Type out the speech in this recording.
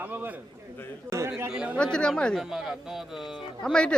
వచ్చిందమ్మా అది. అమ్మ ఇటు.